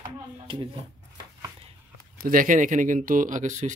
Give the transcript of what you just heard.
তো দেখেন এখানে কিন্তু আগে সুইচ।